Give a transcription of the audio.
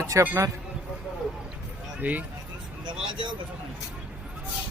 হচ্ছে আপনার এই।